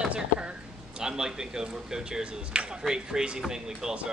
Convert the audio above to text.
Spencer Kirk. I'm Mike Binko, and we're co-chairs of this kind of crazy thing we call.